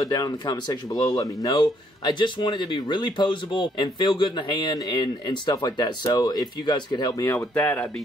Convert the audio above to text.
Down in the comment section below, let me know. I just want it to be really posable and feel good in the hand and stuff like that. So if you guys could help me out with that, I'd be